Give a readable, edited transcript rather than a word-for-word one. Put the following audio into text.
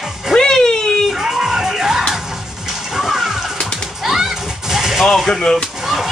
Whee! Oh, good move.